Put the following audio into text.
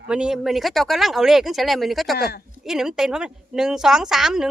มื้อนี้เขาเจ้ากำลังเอาเลขจังซั่นแหละ มื้อนี้เขาเจ้าก็ ค่ะ อีนี่มันเต้นเพราะมัน 1 2 3 1